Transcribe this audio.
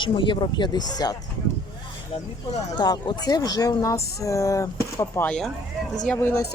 Євро 50. Так, оце вже у нас папая з'явилася.